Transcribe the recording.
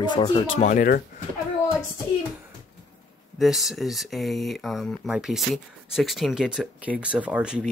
44 hertz monitor. Everyone's team. This is a my PC, 16 gigs of RGB.